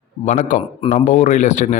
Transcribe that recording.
வணக்கம், நம்ம ஊர் ரியல் எஸ்டேட்.